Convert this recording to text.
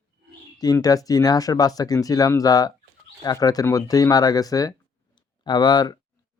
তিনটা চীনা হাঁসের বাচ্চা কিনছিলাম, যা এক রাতের মধ্যেই মারা গেছে। আবার।